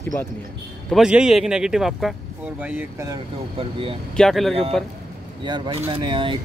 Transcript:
की बात नहीं है। तो बस यही है एक नेगेटिव आपका। और भाई एक कलर के ऊपर भी है। क्या कलर के ऊपर? यार भाई मैंने यहाँ एक